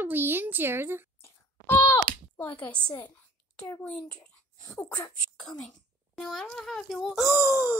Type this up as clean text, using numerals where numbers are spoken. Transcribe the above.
Terribly injured. Oh! Like I said, terribly injured. Oh crap, she's coming. Now, I don't know how I feel.